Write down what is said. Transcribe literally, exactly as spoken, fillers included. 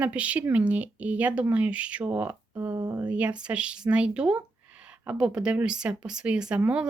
Напишіть мені, і я думаю, що е, я все ж знайду або подивлюся по своїх замовленнях.